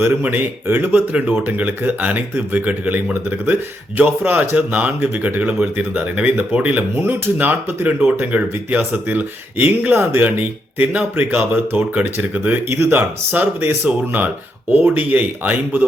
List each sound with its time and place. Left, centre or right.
0.0 s speech: right
6.9 s speech: right
12.6 s speech: right